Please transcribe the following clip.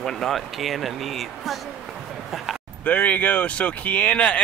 What not Kianna needs. There you go. So Kianna